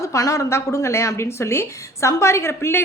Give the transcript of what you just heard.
பணம் இருந்தால் கொடுங்களேன் அப்படின்னு சொல்லி சம்பாதிக்கிற பிள்ளை.